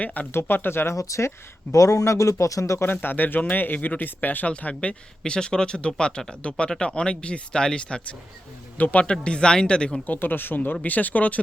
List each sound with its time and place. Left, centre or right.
0.0 s speech: left
0.3 s speech: left
1.0 s speech: left
2.8 s speech: left
4.7 s speech: left
8.8 s speech: left
9.2 s speech: centre
10.1 s speech: left